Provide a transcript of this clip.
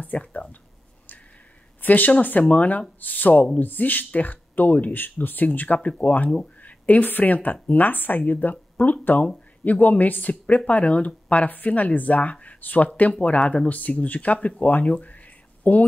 Acertando. Fechando a semana, Sol nos estertores do signo de Capricórnio enfrenta na saída Plutão, igualmente se preparando para finalizar sua temporada no signo de Capricórnio,